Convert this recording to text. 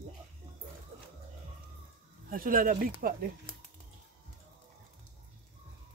I should have a big pot there.